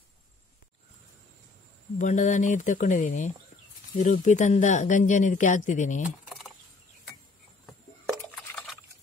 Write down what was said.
ಬೊಂಡದ ನೀರು ತಗೊಂಡಿದ್ದೀನಿ. ಈ ರುಬ್ಬಿ ತಂದ ಗಂಜಿಯನ್ನು ಇದಕ್ಕೆ ಹಾಕ್ತಿದ್ದೀನಿ.